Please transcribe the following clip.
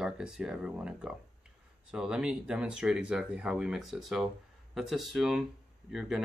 Darkest you ever want to go. So let me demonstrate exactly how we mix it. So let's assume you're going